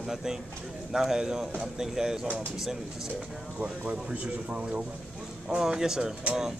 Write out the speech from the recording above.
And I think now has I think has percentages. So. Glad the preseason finally over. Yes, sir.